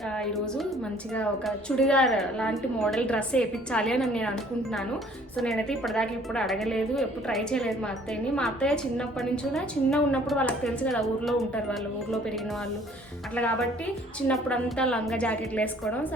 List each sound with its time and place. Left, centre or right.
0.2 s a woman's voice: centre
5.4 s a woman's voice: centre
13.3 s a woman's voice: centre